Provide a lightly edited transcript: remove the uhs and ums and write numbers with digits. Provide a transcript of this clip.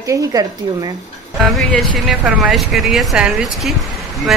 के ही करती हूँ मैं। अभी यशी ने फरमाइश करी है सैंडविच की।